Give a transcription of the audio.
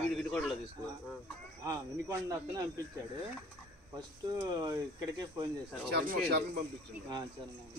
వినుకొండలో తీసుకున్నా. వినుకొండ అతను పంపించాడు. ఫస్ట్ ఇక్కడికే ఫోన్ చేశారు. చరణ్ పంపించండి. చరణ్.